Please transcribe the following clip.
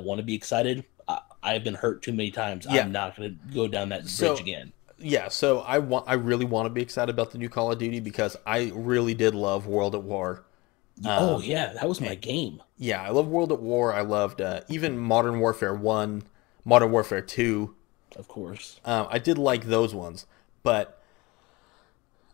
Want to be excited. I've been hurt too many times. I'm not going to go down that bridge again. Yeah, so I really want to be excited about the new Call of Duty because I really did love World at War. Oh yeah, that was my game. Yeah, I love World at War. I loved even Modern Warfare 1, Modern Warfare 2. Of course. I did like those ones, but